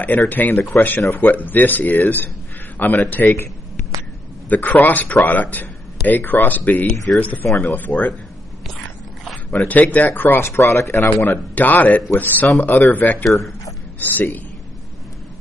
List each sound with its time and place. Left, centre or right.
0.0 s speech: left
4.5 s speech: left
9.7 s speech: left
11.2 s speech: left